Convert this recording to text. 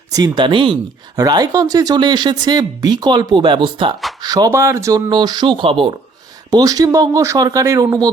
চিন্তা নেই, রায়গঞ্জে চলে এসেছে বিকল্প ব্যবস্থা। সবার জন্য সুখবর। পশ্চিমবঙ্গ সরকারের অনুমোদন।